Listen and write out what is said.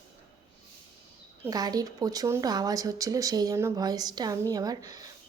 গাড়ির প্রচণ্ড আওয়াজ হচ্ছিলো, সেই জন্য ভয়েসটা আমি আবার।